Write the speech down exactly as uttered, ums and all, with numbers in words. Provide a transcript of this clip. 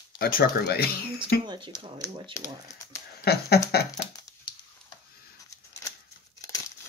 A trucker lady. I'm just gonna let you call me what you want.